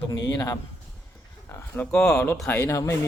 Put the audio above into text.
ตรงนี้นะครับ แล้วก็รถไถนะครับไม่มี